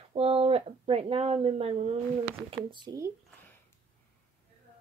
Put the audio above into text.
Well, right now I'm in my room, as you can see.